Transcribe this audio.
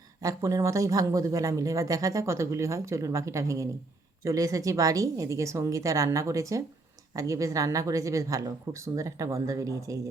এক পনেরো মতোই ভাঙবো দুবেলা মিলে। এবার দেখা যাক কতগুলি হয়। চলুন বাকিটা ভেঙে নিই। চলে এসেছি বাড়ি। এদিকে সঙ্গীতা রান্না করেছে, আজকে বেশ রান্না করেছে, বেশ ভালো, খুব সুন্দর একটা গন্ধ বেরিয়েছে। এই যে।